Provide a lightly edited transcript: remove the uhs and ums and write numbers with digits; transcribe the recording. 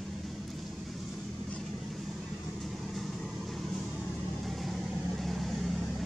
(no speech)